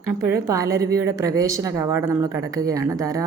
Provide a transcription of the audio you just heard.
അപ്പോൾ പാലരുവിയുടെ പ്രവേശന കവാടം നമ്മൾ കടക്കുകയാണ്.